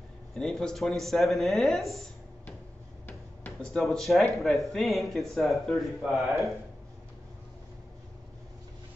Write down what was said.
And 8 plus 27 is? Let's double check, but I think it's 35.